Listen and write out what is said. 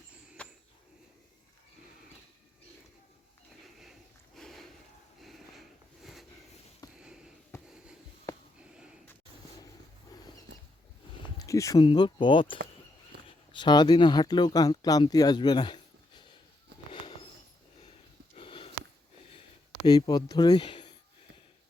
কি সুন্দর পথ, সারাদিন হাঁটলেও ক্লান্তি আসবে না। এই পথ ধরেই।